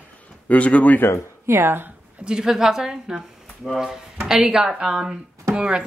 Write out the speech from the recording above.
It was a good weekend. Yeah. Did you put the Pop-Tart in? No. No. Eddie got, when we were at the